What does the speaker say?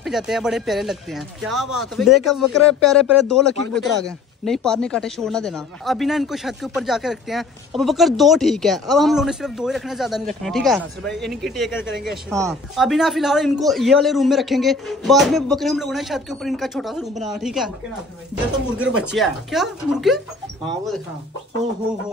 पे जाते हैं, बड़े प्यारे लगते हैं। क्या बात है। देख अब बकरे प्यारे प्यारे दो लकी कबूतर आ गए। नहीं पार नहीं काटे, छोड़ ना देना। अभी ना इनको छत के ऊपर जाके रखते हैं। अब बकर दो ठीक है, अब हम लोगों ने सिर्फ दो ही रखना, ज्यादा नहीं रखना, ठीक है भाई। इनकी टेक केयर करेंगे। हाँ अभी ना फिलहाल इनको ये वाले रूम में रखेंगे, बाद में बकरे हम लोगों ने छत के ऊपर इनका छोटा सा रूम बनाना, ठीक है। ये तो मुर्गे के बच्चे हैं। क्या मुर्गे? हाँ वो देखा। ओ हो।